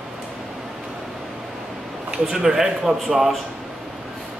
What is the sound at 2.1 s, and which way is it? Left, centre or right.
A man's voice, centre.